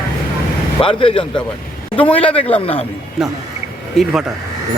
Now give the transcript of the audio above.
ভারতীয় জনতা পার্টি। তো মহিলা দেখলাম না আমি। না, ইট ভাটা।